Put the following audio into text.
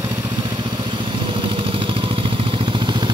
(no speech)